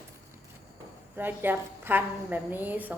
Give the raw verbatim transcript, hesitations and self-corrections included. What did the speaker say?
เราจะพันแบบนี้สอง